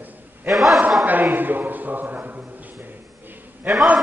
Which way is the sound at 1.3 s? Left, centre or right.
Right.